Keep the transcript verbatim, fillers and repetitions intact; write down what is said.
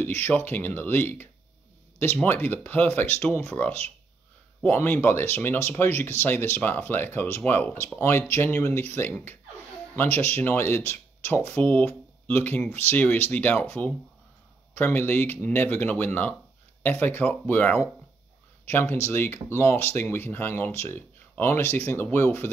Shocking in the league. This might be the perfect storm for us. What I mean by this, I mean, I suppose you could say this about Atletico as well, but I genuinely think Manchester United, top four, looking seriously doubtful. Premier League, never going to win that. F A Cup, we're out. Champions League, last thing we can hang on to. I honestly think the will for